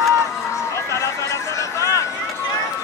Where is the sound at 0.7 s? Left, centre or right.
Left.